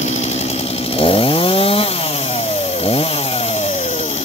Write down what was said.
(no speech)